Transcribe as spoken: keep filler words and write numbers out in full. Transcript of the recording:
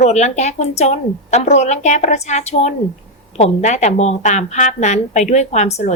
รวจรังแกคนจน ตำรวจรังแกประชาชน ผมได้แต่มองตามภาพนั้นไปด้วยความสลด